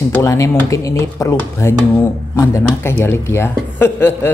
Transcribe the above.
Kesimpulannya mungkin ini perlu banyu mandan akeh ya, Lik ya.